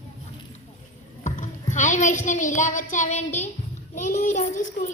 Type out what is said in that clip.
Hi Vaishnavi, ఇలా వచ్చావేంటి? నేను ఈరోజు స్కూల్.